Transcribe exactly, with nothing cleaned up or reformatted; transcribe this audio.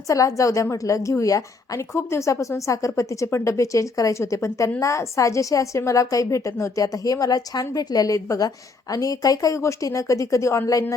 चला जाऊ द्या म्हटलं, घेऊया. आणि खूप दिवसापासून साखरपत्तीचे पण डबे चेंज करायचे होते, पण त्यांना साजेसे असे मला काही भेटत नव्हते. आता हे मला छान भेटलेले आहेत बघा. आणि काही काही गोष्टी ना कधी कधी ऑनलाईन.